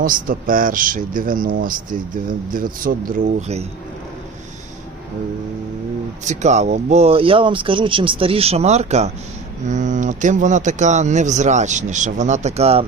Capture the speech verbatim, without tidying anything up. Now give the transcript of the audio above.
дев'яносто перший, дев'яностий, дев'ятсот другий. Цікаво, бо я вам скажу, чим старіша марка, м, тим вона така невзрачніша, вона така.